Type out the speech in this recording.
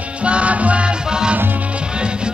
Pa bwè, pa.